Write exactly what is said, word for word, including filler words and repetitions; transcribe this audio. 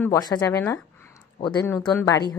বসা যাবে না, ওদের নতুন বাড়ি।